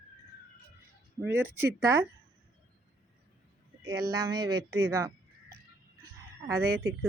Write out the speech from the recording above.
முயற்சித்தால் எல்லாமே வெற்றி தான். அதே திக்கு.